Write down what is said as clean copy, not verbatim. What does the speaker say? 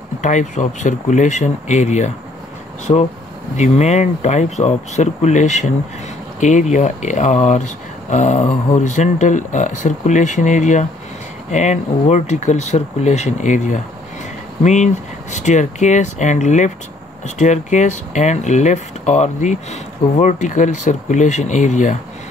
Types of circulation area. So the main types of circulation area are horizontal circulation area and vertical circulation area. Means staircase and lift are the vertical circulation area.